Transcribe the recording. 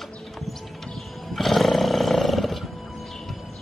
(no speech)